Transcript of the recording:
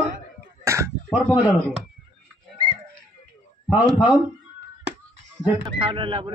ପରପଙ୍ଗ ଦଳକୁ। Foul, foul.